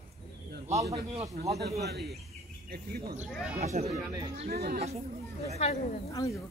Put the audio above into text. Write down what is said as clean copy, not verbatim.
লাল থাকে দুজন আসুন, লাল থাকে দুজন আসুন। আসেন, আসেন। আমি।